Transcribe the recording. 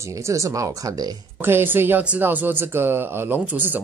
哎，真的是蛮好看的哎。OK，所以要知道说这个龙族是怎么。